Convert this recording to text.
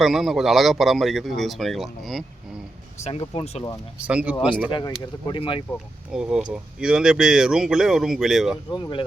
நான் கொஞ்சம் அழகாக பராமரிக்கிறதுக்கு இது யூஸ் பண்ணிக்கலாம். ம் ம் சங்குப்பூன்னு சொல்லுவாங்க. சங்கு பூங்களா? வாஸ்துக்காக வைக்கிறது, கொடி மாதிரி போகும். ஓஹோஹோ. இது வந்து எப்படி ரூமுக்குள்ளே, ரூமுக்கு வெளியேவா? ரூமுக்குள்ளே.